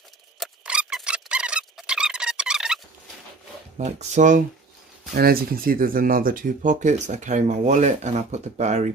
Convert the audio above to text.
Like so. And as you can see, there's another two pockets. I carry my wallet and I put the battery